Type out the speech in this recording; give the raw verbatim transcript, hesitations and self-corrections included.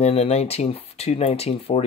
Then a nineteen, two nineteen forty.